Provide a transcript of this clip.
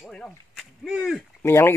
มีหยัง